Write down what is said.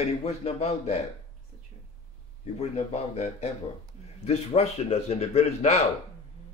And he wasn't about that. That's the truth. He wasn't about that ever. This Russian that's in the village now.